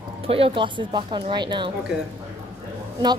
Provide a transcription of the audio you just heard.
Put your glasses back on right now. Okay. Not.